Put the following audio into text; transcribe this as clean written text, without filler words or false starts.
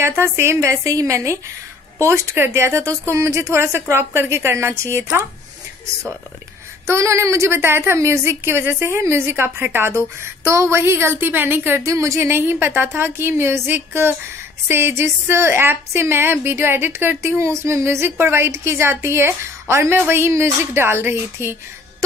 था सेम वैसे ही मैंने पोस्ट कर दिया था, तो उसको मुझे थोड़ा सा क्रॉप करके करना चाहिए था, सॉरी। तो उन्होंने मुझे बताया था म्यूजिक की वजह से है, म्यूजिक आप हटा दो, तो वही गलती मैंने कर दी। मुझे नहीं पता था कि म्यूजिक से जिस ऐप से मैं वीडियो एडिट करती हूँ उसमें म्यूजिक प्रोवाइड की जाती है और मैं वही म्यूजिक डाल रही थी।